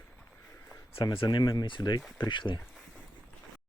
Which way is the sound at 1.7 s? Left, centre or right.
Left.